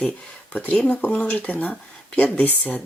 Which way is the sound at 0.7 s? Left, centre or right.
Centre.